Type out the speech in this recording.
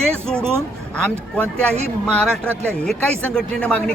ते सोडून कोणत्याही महाराष्ट्रातल्या एकाही संघटनेने मागणी.